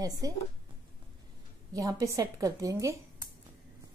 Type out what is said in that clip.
ऐसे यहाँ पे सेट कर देंगे।